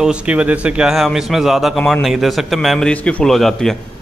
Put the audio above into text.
तो उसकी वजह से क्या है, हम इसमें ज़्यादा कमांड नहीं दे सकते, मेमोरी इसकी फुल हो जाती है।